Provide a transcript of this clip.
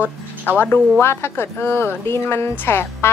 แต่ว่าดูว่าถ้าเกิดดินมันแฉะไป